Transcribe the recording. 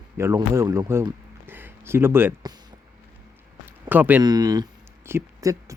เดี๋ยวลงเพิ่มลงเพิ่ม คลิประเบิด ก็เป็นคลิปเซต